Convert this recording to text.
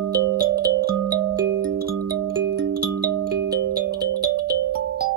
(no speech)